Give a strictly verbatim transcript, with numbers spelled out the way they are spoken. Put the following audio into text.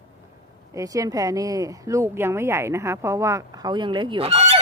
Asian pear นี่ลูกยังไม่ใหญ่นะคะ เพราะว่าเขายังเล็กอยู่